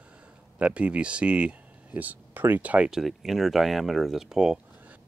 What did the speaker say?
That PVC is pretty tight to the inner diameter of this pole.